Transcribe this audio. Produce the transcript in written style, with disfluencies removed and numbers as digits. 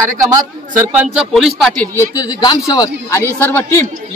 कार्यक्रमात सरपंच, पोलीस पाटील, येथील ग्रामसेवक आणि सर्व टीम.